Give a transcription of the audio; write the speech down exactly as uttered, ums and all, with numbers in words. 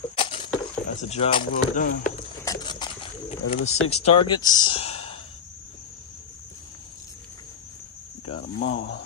That's a job well done. Out of the six targets, got them all.